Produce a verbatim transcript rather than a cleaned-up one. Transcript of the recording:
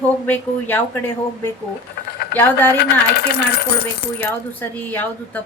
ಹೋಗಬೇಕು, ಯಾವ ಕಡೆ ಹೋಗಬೇಕು, ಯಾವ ದಾರಿನ ಆಯ್ಕೆ ಮಾಡ್ಕೊಳ್ಬೇಕು, ಯಾವುದು ಸರಿ, ಯಾವುದು ತಪ್ಪು.